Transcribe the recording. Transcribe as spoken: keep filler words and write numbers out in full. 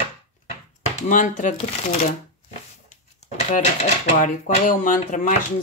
Mantra de cura para Aquário. Qual é o mantra mais